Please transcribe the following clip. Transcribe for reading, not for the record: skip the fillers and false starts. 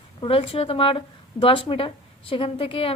Total ছিল তোমার 10 metre, সেখান থেকে।